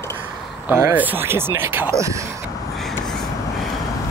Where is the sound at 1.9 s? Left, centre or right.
Right.